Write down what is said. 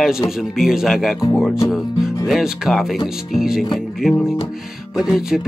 And beers I got quarts of. There's coughing and sneezing and dribbling, but it's a